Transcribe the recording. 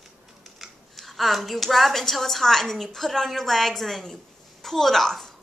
You rub until it's hot, and then you put it on your legs, and then you pull it off.